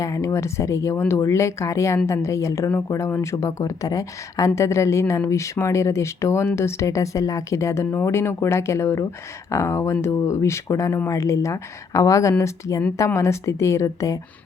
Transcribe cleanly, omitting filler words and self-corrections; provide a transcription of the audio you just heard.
ಆ್ಯನಿವರ್ಸರಿಗೆ ಒಂದು ಒಳ್ಳೆ ಕಾರ್ಯ ಅಂತಂದರೆ ಎಲ್ಲರೂ ಕೂಡ ಒಂದು ಶುಭ ಕೋರ್ತಾರೆ. ಅಂಥದ್ರಲ್ಲಿ ನಾನು ವಿಶ್ ಮಾಡಿರೋದು ಎಷ್ಟೊಂದು ಸ್ಟೇಟಸೆಲ್ಲ ಹಾಕಿದ್ದೆ, ಅದನ್ನು ನೋಡಿನೂ ಕೂಡ ಕೆಲವರು ಒಂದು ವಿಶ್ ಕೂಡ ಮಾಡಲಿಲ್ಲ. ಆವಾಗ ಅನ್ನಿಸ್ತು ಎಂಥ ಮನಸ್ಥಿತಿ ಇರುತ್ತೆ.